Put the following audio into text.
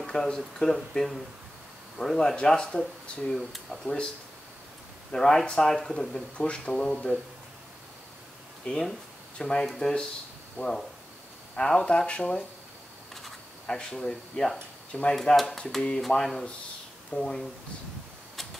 Because it could have been really adjusted to at least the right side could have been pushed a little bit in to make this, well, out actually, yeah, to make that to be minus point.